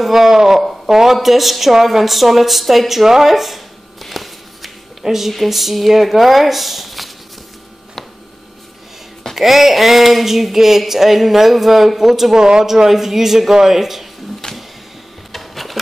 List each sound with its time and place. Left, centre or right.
0.0 s speech: centre
1.1 s a woman's voice: centre
3.1 s a sound: centre
5.0 s a woman's voice: centre
9.3 s a woman's voice: centre
12.4 s speech: right
14.4 s printer: left
15.3 s a sound: centre